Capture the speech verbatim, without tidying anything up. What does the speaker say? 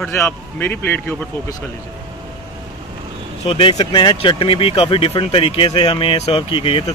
से आप मेरी प्लेट के ऊपर फोकस कर लीजिए। सो, देख सकते हैं चटनी भी काफ़ी डिफरेंट तरीके से हमें सर्व की गई है। तो।